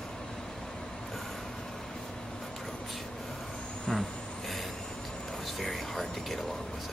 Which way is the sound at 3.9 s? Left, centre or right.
Centre.